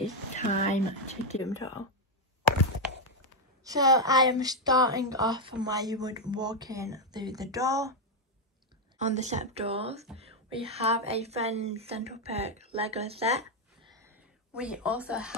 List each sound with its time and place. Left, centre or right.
0.3 s speech: left
1.4 s speech: centre
3.6 s speech: centre
8.9 s a woman's voice: right
13.9 s a sound: centre